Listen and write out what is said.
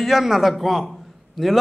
நடக்கும். நில.